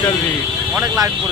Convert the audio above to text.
ভিড়, অনেক লাইন।